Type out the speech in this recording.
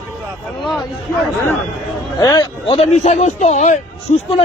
ওদের নেশাগ্রস্ত হয়, সুস্থ না।